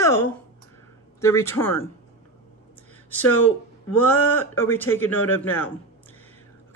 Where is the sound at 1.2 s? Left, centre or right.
Centre.